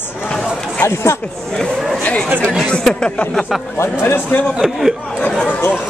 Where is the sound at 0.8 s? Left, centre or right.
Left.